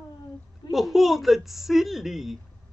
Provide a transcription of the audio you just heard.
Oh, that's silly.